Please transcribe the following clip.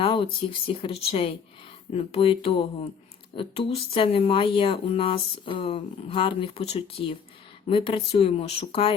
Оцих всіх речей по итогу. Туз — це немає у нас гарних почуттів. Ми працюємо, шукаємо.